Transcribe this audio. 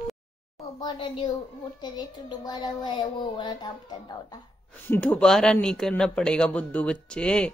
दोबारा नहीं करना पड़ेगा बुद्धू बच्चे।